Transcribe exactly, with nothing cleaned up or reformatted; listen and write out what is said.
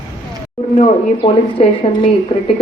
ఊరిలో ఈ police స్టేషన్ని critical.